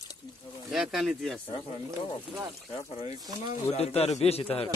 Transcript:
একানিতি আছে। ওটা তো আরো বেশি তার।